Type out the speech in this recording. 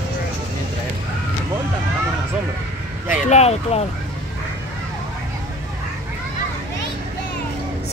Mientras se montan, estamos en la sombra. Ya, Claro, claro.